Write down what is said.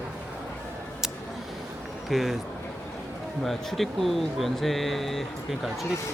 그 뭐야, 출입국 면세, 그러니까 출입.